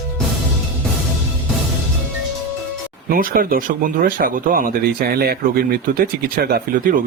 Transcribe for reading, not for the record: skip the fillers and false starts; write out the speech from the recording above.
নমস্কার দর্শক বন্ধুরা, স্বাগত আমাদের এই চ্যানেলে। এক রোগীর মৃত্যুতে চিকিৎসার গাফিলতির।